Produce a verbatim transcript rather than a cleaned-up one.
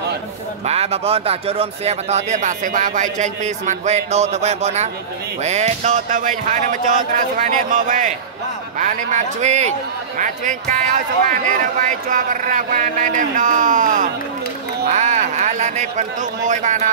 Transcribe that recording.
បាទបងប្អូនតើចូលរួមសៀបន្តទៀតបាទសេវាវាយចេញពីស្មាត់វេដូទៅវិញបងប្អូនណាវេដូទៅវិញហើយនឹងមកចូលត្រូវសវណ្ណនេះមកវេបាទនេះមកឆ្វេងមកឆ្វេងកាយឲ្យសវណ្ណនេះវាយជាប់រ៉ាវ៉ាណែម្ដងបាទឥឡូវនេះបន្ទុកមួយបាន។